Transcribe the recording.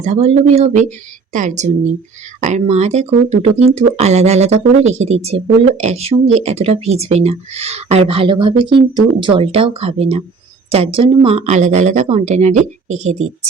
রাধাবল্লভী হবে তার জন্যেই। আর মা দেখো দুটো কিন্তু আলাদা আলাদা করে রেখে দিচ্ছে, বললো একসঙ্গে এতটা ভিজবে না আর ভালোভাবে কিন্তু জলটাও খাবে না, যার জন্য মা আলাদা আলাদা কন্টেনারে রেখে দিচ্ছে।